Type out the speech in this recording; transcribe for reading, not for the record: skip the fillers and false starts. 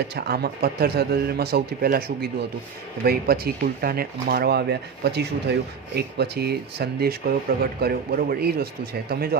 અચ્છા, આમાં પથ્થર સતલજમાં સૌથી પહેલાં શું કીધું હતું કે ભાઈ, પછી કુલટાને મારવા આવ્યા, પછી શું થયું, એક પછી સંદેશ કયો પ્રગટ કર્યો, બરોબર? એ જ વસ્તુ છે. તમે જો.